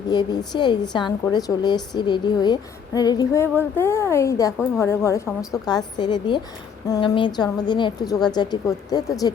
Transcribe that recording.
দিয়ে দিয়েছি। এই যে চান করে চলে এসেছি রেডি হয়ে, মানে রেডি হয়ে বলতে এই দেখো ঘরে ঘরে সমস্ত কাজ সেরে দিয়ে মেয়ের জন্মদিনে একটু জোগাড়জাটি করতে। তো।